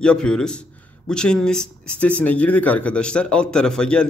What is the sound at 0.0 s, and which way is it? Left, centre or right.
A man's voice, centre.